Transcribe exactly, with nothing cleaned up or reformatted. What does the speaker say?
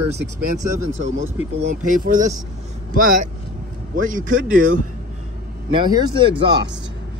It's expensive, and so most people won't pay for this. But what you could do, now here's the exhaust.